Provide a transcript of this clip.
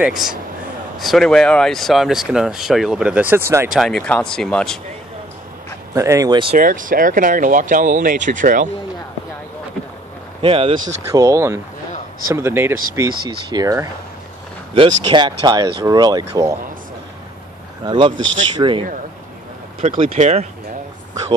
Phoenix. So anyway, all right, so I'm just going to show you a little bit of this. It's nighttime, you can't see much. But anyway, so Eric and I are going to walk down a little nature trail. Yeah, this is cool, and some of the native species here. This cacti is really cool. Awesome. I love this tree. Prickly pear? Yes. Cool.